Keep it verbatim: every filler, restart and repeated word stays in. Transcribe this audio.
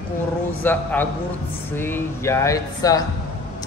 Кукуруза, огурцы, яйца.